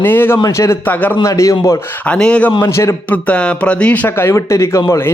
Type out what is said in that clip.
അനേകം മനുഷ്യർ തകർന്നടിയുമ്പോൾ, അനേകം മനുഷ്യർ പ്രതീക്ഷ കൈവിട്ടിരിക്കുമ്പോൾ.